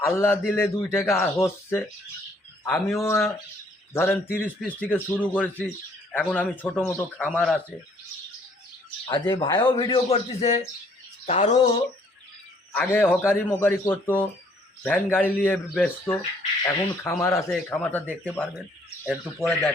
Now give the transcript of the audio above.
আল্লাহ দিলে 2 টাকা হচ্ছে। আমিও ধরেন 30 পিস থেকে শুরু করেছি, এখন আমি ছোটো মোটো খামার আছে। আর যে ভাইও ভিডিও করতেছে, তারও আগে হকারি মকারি করতো, ভ্যান গাড়ি নিয়ে ব্যস্ত, এখন খামার আছে, খামারটা দেখতে পারবেন একটু পরে।